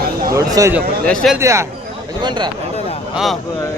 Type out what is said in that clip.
ದೊಡ್ಡ ಸೈಜು. ಎಷ್ಟು ಹೇಳ್ತೀಯಾ ಯಜಮಾನ್ರ? ಹಾಂ.